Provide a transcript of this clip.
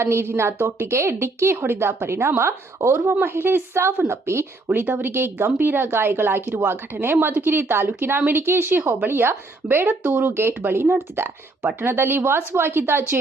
ನೀರಿನ ತೊಟ್ಟಿಗೆ ಡಿಕ್ಕಿ ಹೊಡೆದ ಪರಿಣಾಮ ಓರ್ವ ಮಹಿಳೆ ಸಾವನ್ನಪ್ಪಿ ಉಳಿದವರಿಗೆ ಗಂಭೀರ ಗಾಯಗಳಾಗಿರುವ ಘಟನೆ ಮಧುಗಿರಿ ತಾಲೂಕಿನ ಮಿಡಿಗೇಶಿ ಹೋಬಳಿಯ ಬೇಡತ್ತೂರು ಗೇಟ್ ಬಳಿ ನಡೆದಿದೆ. ಪಟ್ಟಣದಲ್ಲಿ ವಾಸವಾಗಿದ್ದ ಜೆ.